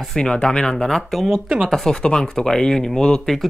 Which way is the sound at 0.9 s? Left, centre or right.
Centre.